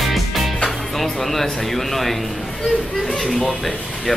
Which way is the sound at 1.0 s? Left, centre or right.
Centre.